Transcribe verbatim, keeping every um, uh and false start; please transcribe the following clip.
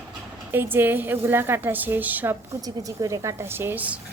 এই যে এগুলা কাটা শেষ, সব কুচি কুচি করে কাটা শেষ।